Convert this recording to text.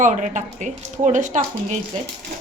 Powder टाकते, थोडंच टाकून घ्यायचं आहे.